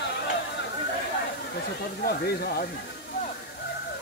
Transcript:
Consertado de uma vez, ó, gente.